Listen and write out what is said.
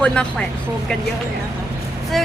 คนมาแขวนโคมกันเยอะเลยนะคะซึ่ง